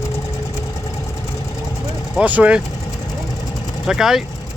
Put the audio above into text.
Poszły. Czekaj.